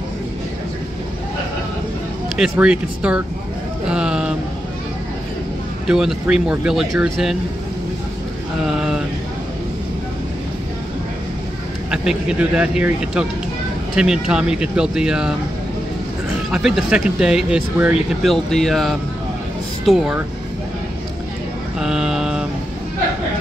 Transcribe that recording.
It's where you can start doing the 3 more villagers in. I think you can do that here. You can talk to Timmy and Tommy. You can build the... I think the second day is where you can build the store.